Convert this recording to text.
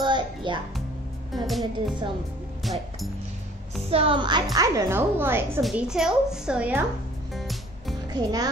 But yeah, I'm gonna do some, I don't know, like some details. So yeah. Okay, now.